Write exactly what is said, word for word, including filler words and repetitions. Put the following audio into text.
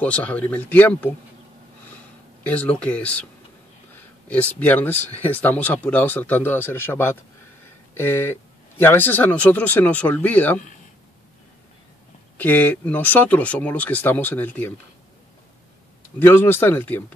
Cosa, Javerim, el tiempo es lo que es. Es viernes, estamos apurados tratando de hacer Shabbat. Eh, y a veces a nosotros se nos olvida que nosotros somos los que estamos en el tiempo. Dios no está en el tiempo.